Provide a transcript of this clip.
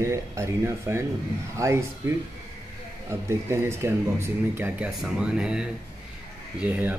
Arena fan high speed. अब देखते हैं इसके अनबॉक्सिंग में क्या क्या सामान है। ये है।